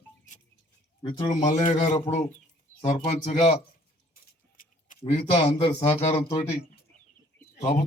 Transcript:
మిత్రుడు మల్లయ్య గారు అప్పుడు సర్పంచ్గా మిగతా అందరి సహకారంతో ప్రభుత్వ.